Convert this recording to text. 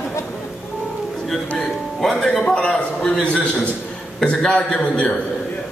It's good to be here. One thing about us, we musicians, it's a God-given gift.